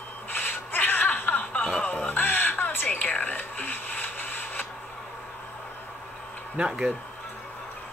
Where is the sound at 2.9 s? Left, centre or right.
Left.